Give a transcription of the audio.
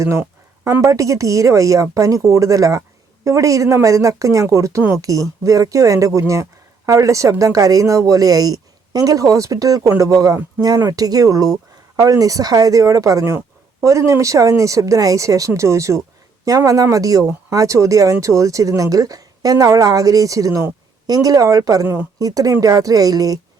അമ്പാട്ടിക്ക് തീരെ വയ്യ, പനി കൂടുതലാ. ഇവിടെ ഇരുന്ന മരുന്നൊക്കെ ഞാൻ കൊടുത്തു നോക്കി. വിറയ്ക്കോ എൻ്റെ കുഞ്ഞ്. അവളുടെ ശബ്ദം കരയുന്നത് പോലെയായി. എങ്കിൽ ഹോസ്പിറ്റലിൽ കൊണ്ടുപോകാം, ഞാൻ ഒറ്റയ്ക്കേ ഉള്ളൂ, അവൾ നിസ്സഹായതയോടെ പറഞ്ഞു. ഒരു നിമിഷം അവൻ നിശബ്ദനായി. ശേഷം ചോദിച്ചു, ഞാൻ വന്നാൽ മതിയോ? ആ ചോദ്യം അവൻ ചോദിച്ചിരുന്നെങ്കിൽ എന്നവൾ ആഗ്രഹിച്ചിരുന്നു. എങ്കിലും അവൾ പറഞ്ഞു, ഇത്രയും രാത്രിയായില്ലേ?